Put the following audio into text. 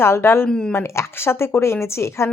চাল ডাল মানে একসাথে করে এনেছি। এখানে।